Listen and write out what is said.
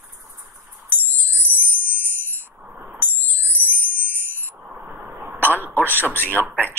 फल और सब्जियां।